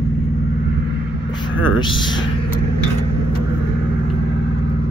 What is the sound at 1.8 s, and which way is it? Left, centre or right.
Speech, centre.